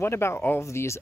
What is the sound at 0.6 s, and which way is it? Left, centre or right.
Speech, left.